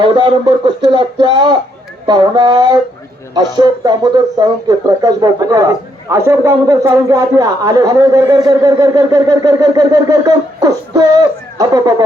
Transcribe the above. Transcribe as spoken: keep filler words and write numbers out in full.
चौदा नंबर कुस्ती लागत्या पाहुणा अशोक दामोदर साळुंके, प्रकाश भाऊ पुकारा. अशोक दामोदर साळुंके आत या आले. आणि गर गर गर गर गर गर गर गर गर गर गर गर गर गर कुस्ती. Up up.